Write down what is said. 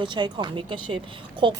ใช้ของเมกะเชฟโคก